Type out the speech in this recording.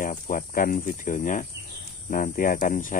Buatkan videonya. Nanti akan saya